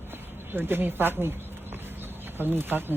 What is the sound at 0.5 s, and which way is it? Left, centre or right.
Speech, right.